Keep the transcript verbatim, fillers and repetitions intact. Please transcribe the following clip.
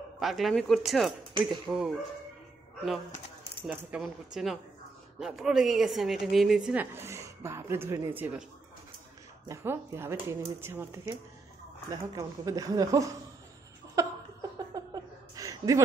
পাগলামি করছো? ওই দেখো, না দেখো কেমন করছে, না না পুরো রেগে গেছে। আমি এটা নিয়ে নিয়েছি না, বাপরে ধরে নিয়েছি। এবার দেখো কীভাবে টেনে নিচ্ছে আমার থেকে, দেখো কেমন করবে, দেখো দেখো। দিব।